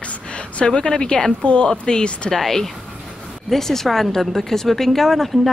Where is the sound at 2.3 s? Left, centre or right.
Centre.